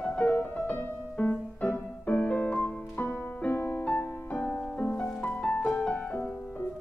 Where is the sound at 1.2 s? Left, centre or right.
Left.